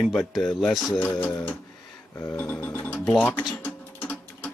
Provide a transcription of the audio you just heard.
But less blocked.